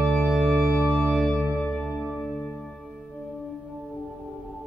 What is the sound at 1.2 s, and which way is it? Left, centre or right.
Music, centre.